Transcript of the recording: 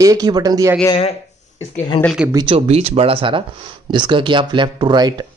एक ही बटन दिया गया है इसके हैंडल के बीचों बीच बड़ा सारा, जिसका कि आप left to right.